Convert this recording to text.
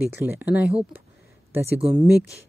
Clear. And I hope that you go make.